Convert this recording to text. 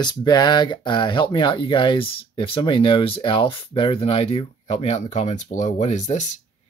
This bag, help me out, you guys. If somebody knows Alf better than I do, help me out in the comments below. What is this?